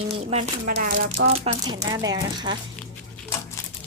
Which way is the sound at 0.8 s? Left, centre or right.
Right.